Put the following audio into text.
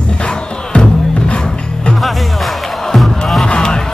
哎呦！